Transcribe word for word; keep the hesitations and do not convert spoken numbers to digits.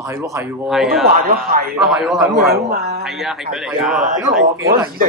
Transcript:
係喎係喎，係啊。我都話咗係啊係喎係喎咁樣嘛。係啊，係佢嚟係喎，㗎。點解我記得嗰陣時就